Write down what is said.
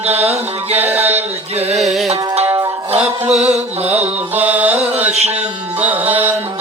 Gel git, aklım al başımdan.